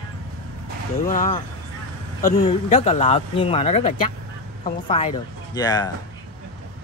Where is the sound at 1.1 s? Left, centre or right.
Left.